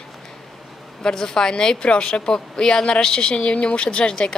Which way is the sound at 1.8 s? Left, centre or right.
Left.